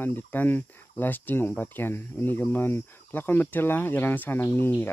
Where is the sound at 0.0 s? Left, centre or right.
Left.